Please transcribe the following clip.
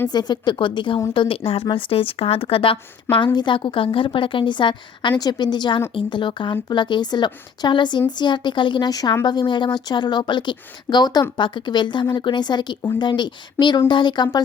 Effect కొద్దిగా ఉంటుంది, normal stage కాదు కదా, మాన్వితకు కంగారు పడకండి సార్ అని చెప్పింది జాను. ఇంతలో కాన్పుల కేసులో చాలా సిన్సియారిటీ కలిగిన శాంభవి మేడం వచ్చారు లోపలికి. గౌతమ్ పక్కకి వెళ్దామనుకునేసరికి ఉండండి, మీరుండాలి.